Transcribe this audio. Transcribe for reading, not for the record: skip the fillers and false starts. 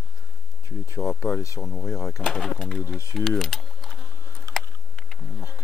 Tu les tueras pas à les surnourrir avec un tas de conduit au-dessus. Alors que